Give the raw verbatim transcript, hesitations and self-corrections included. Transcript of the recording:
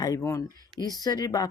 ভাই বোন, ঈশ্বরের।